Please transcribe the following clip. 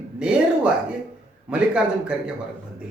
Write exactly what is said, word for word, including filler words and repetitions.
ನೇರವಾಗಿ ಮಲ್ಲಿಕಾರ್ಜುನ್ ಖರ್ಗೆ ಹೊರಗೆ ಬಂದಿಲ್ಲ.